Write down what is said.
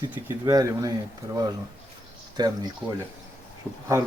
Ці такі двері, вони переважно в темний колір, щоб гарно.